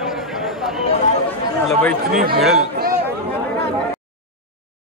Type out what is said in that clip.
मतलब भाई इतनी भीड़।